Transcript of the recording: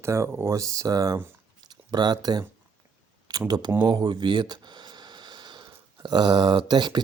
Ось брати допомогу від.